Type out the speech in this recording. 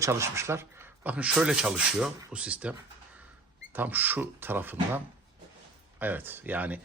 Çalışmışlar. Bakın şöyle çalışıyor bu sistem. Tam şu tarafından. Evet, yani.